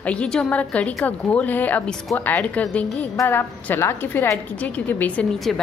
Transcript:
ये जो हमारा कढ़ी का घोल है अब इसको ऐड कर देंगे। एक बार आप चला के फिर ऐड कीजिए क्योंकि बेसन नीचे।